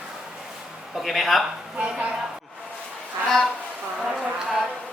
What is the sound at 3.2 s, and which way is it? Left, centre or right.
Speech, centre.